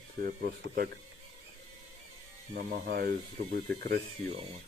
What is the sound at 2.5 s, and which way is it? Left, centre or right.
Speech, right.